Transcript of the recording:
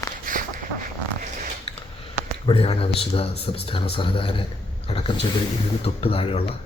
ഇവിടെയാണ് വിശുദ്ധ സെബസ്ത്യാനോസ് സഹദാനെ അടക്കം ചെയ്ത് ഇതിന് തൊട്ട് താഴെയുള്ള.